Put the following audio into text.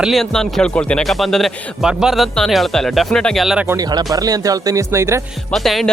ಬರಲಿ ಅಂತ ನಾನು ಕೇಳ್ಕೊಳ್ತೀನಿ. ಯಾಕಪ್ಪ ಅಂತಂದರೆ ಬರಬಾರ್ದಂತ ನಾನು ಹೇಳ್ತಾ ಇಲ್ಲ. ಡೆಫಿನೆಟ್ ಆಗಿ ಎಲ್ಲರ ಅಕೌಂಟಿಗೆ ಹಣ ಬರಲಿ ಅಂತ ಹೇಳ್ತೀನಿ ಸ್ನೇಹಿತರೆ. ಮತ್ತು ಆ್ಯಂಡ್.